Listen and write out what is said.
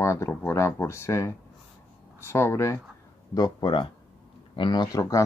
4 por A por C sobre 2 por A. En nuestro caso,